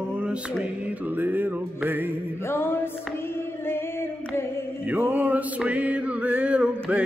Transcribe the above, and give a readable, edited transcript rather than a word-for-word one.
You're a sweet little baby. You're a sweet little baby. You're a sweet little baby.